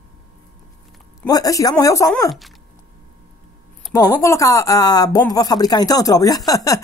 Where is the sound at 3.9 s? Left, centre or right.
Centre.